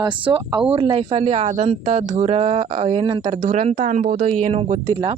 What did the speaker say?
So ಅವ್ರ ಲೈಫಲ್ಲಿ ಆದಂಥ ಏನಂತಾರೆ, ದುರಂತ ಅನ್ಬೋದು ಏನೋ ಗೊತ್ತಿಲ್ಲ.